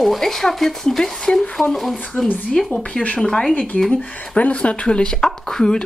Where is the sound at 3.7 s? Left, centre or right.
Left.